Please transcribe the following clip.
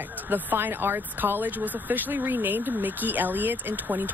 The Fine Arts College was officially renamed Mickey Elliott in 2020.